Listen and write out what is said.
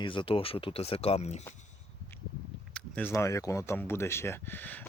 Із-за того, що тут оце камні. Не знаю, як воно там буде ще.